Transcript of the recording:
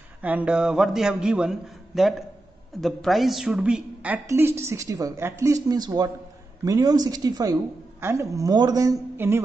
And what they have given, that the price should be at least 65. At least means what? Minimum 65 and more than any.